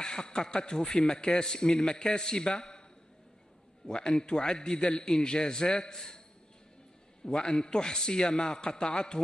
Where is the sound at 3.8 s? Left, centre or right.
Left.